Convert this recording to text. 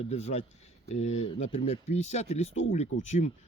Держать, например, 50 или 100 уликов, чим.